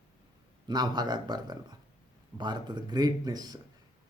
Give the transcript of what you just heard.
ನಾವು ಹಾಗಾಗಬಾರ್ದಲ್ವ? ಭಾರತದ ಗ್ರೇಟ್ನೆಸ್.